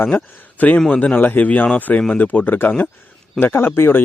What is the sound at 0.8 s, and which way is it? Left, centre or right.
A man's voice, centre.